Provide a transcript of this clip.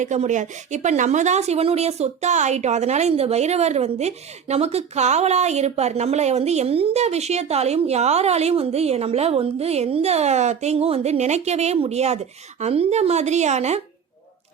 இருக்க முடியாது. இப்போ நம்ம தான் சிவனுடைய சொத்தாக ஆயிட்டோம். அதனால இந்த பைரவர் வந்து நமக்கு காவலாக இருப்பார். நம்மளை வந்து எந்த விஷயத்தாலையும் யாராலையும் வந்து நம்மளை வந்து எந்த தீங்கும் வந்து நினைக்கவே முடியாது. அந்த மாதிரியான.